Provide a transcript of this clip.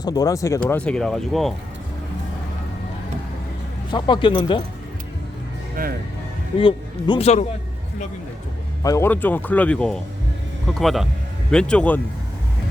노란색에 노란색이라 가지고 싹 바뀌었는데? 네. 이거 룸사롱. 클럽입니다, 이쪽은. 아니, 오른쪽은 클럽이고 컴컴하다. 왼쪽은.